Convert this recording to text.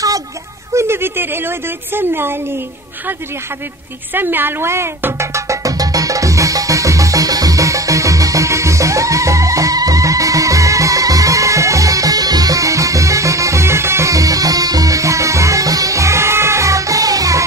حاجة والنبي ترقي الواد وتسمي عليه. حاضر يا حبيبتي، سمي على الواد.